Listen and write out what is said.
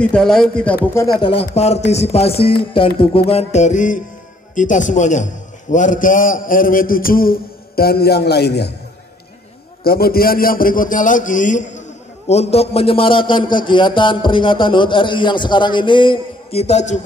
Tidak lain tidak bukan adalah partisipasi dan dukungan dari kita semuanya, warga RW 7 dan yang lainnya. Kemudian yang berikutnya lagi, untuk menyemarakan kegiatan peringatan HUT RI yang sekarang ini, kita juga